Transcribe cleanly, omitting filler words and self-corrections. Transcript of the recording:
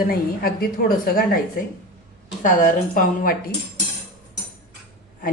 नाही, अगदी थोडंसं घालायचं आहे, साधारण पाऊण वाटी.